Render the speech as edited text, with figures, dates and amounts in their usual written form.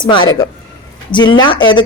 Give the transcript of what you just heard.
സ്മാരകം. ജില്ല.